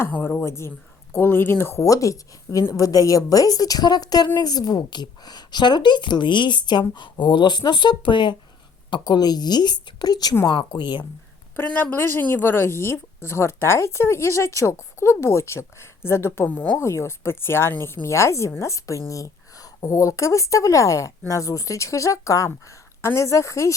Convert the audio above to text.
Городі. Коли він ходить, він видає безліч характерних звуків, шарудить листям, голосно сопе, а коли їсть, причмакує. При наближенні ворогів згортається їжачок в клубочок за допомогою спеціальних м'язів на спині. Голки виставляє назустріч хижакам, а не захищені.